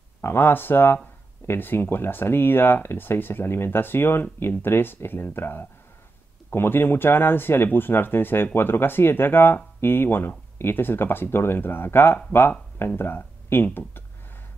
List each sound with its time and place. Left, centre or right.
0.2 s speech: left